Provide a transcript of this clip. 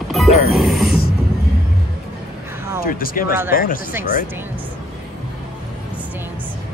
There it is. Oh, dude, this game has bonuses, this thing stinks. It stinks.